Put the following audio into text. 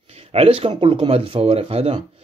علاش كنقول لكم هاد الفوارق هذا؟